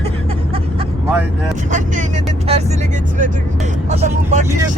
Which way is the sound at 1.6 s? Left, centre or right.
Right.